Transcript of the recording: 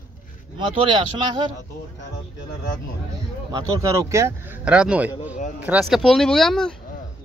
Motor yaxshimi axir? Motor, korobkalar родной. Motor, korobka родной. Краска полный bo'lganmi?